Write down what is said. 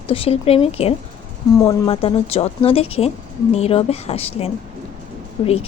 দায়িত্বশীল প্রেমিকের মন মাতানো যত্ন দেখে নীরবে হাসলেন।